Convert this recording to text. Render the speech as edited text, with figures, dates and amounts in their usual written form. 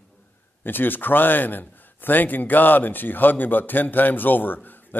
And she was crying and thanking God, and she hugged me about 10 times over.